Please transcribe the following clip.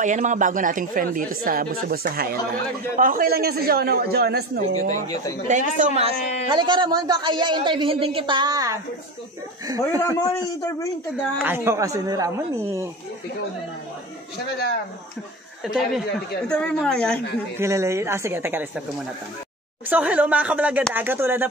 Ayan ang mga bago nating friend dito sa Boso-Boso Highland. Okay lang yan si Jonas, no? Thank you, thank you, thank you. Thank you so much. Halika, Ramon, baka iya interviewin din kita. Hoy, Ramon, interviewin ka daw. Ayaw kasi ni Ramon eh. Ikaw naman. Siya na lang. Interview. Interview mo nga yan. Kilala yun. Ah, sige, teka, stop ko muna to. So, hello mga kablagadaga, tulad na